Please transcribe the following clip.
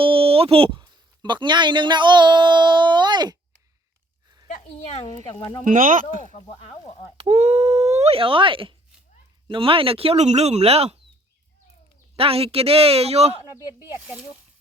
ย ผู้บักใหญ่หนึ่งนะ โอ้ย จักอีหยังจังว่าหน่อไม้ เนาะ โดก็บ่เอาอ้อย โอ้ย โอ้ย หน่อไม้น่ะเขียวลุ่มๆ แล้ว ตั้งเฮ็ดเกเด้อยู่ เนาะ เบียดเบียดกันอยู่